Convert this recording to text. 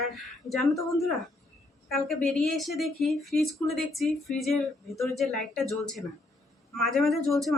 আর জানো তো বন্ধুরা, কালকে বেরিয়ে এসে দেখি ফ্রিজ খুলে দেখছি ফ্রিজের ভেতরে যে লাইটটা জ্বলছে না, মাঝে মাঝে জ্বলছে।